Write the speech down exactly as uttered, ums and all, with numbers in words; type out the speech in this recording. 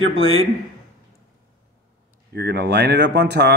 Your blade, you're gonna line it up on top.